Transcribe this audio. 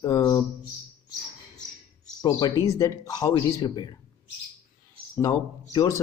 properties, that how it is prepared. Now pure